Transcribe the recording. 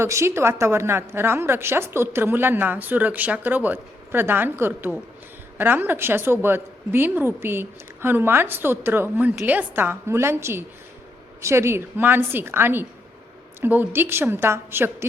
सुरक्षित वातावरणात रामरक्षा स्तोत्र मुलांना सुरक्षा कवच प्रदान करतो. रामरक्षासोबत भीमरूपी हनुमान स्तोत्र म्हटले असता मुलांची शरीर, मानसिक आणि बौद्धिक क्षमता शक्ती.